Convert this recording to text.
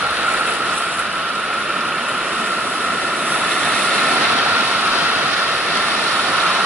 (no speech)